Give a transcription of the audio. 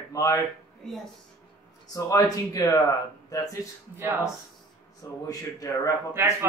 Admire. Yes. So I think that's it. Yeah. So we should wrap up. That.